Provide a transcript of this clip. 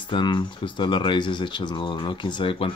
Están pues todas las raíces hechas nudo, ¿no? Quién sabe cuánto.